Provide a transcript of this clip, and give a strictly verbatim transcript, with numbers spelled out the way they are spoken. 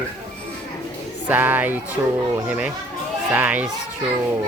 ไซโชใช่ไหมไซโช